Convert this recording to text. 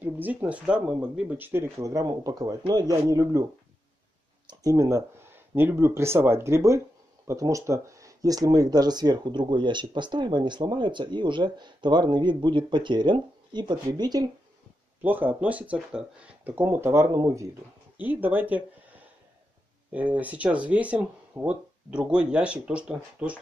Приблизительно сюда мы могли бы 4 килограмма упаковать. Но я не люблю прессовать грибы, потому что если мы их даже сверху другой ящик поставим, они сломаются, и уже товарный вид будет потерян. И потребитель плохо относится к такому товарному виду. И давайте сейчас взвесим вот другой ящик, то, что